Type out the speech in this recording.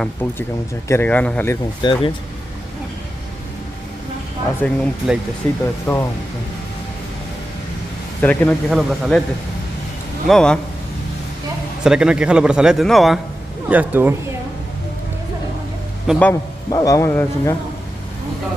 Puchica, muchas quiere ganas salir con ustedes, fíjense. Hacen un pleitecito de todo, muchachos. ¿Será que no hay que dejar los brazaletes? No va. ¿Será que no hay que dejar los brazaletes? No va. Ya estuvo. Nos vamos. Va, vamos a la chingada.